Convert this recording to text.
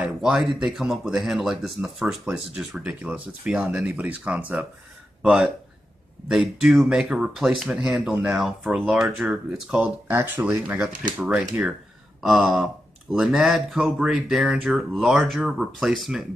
Why did they come up with a handle like this in the first place? It's just ridiculous. It's beyond anybody's concept. But they do make a replacement handle now for a larger, it's called, actually, and I got the paper right here, Leinad Cobray Derringer Larger Replacement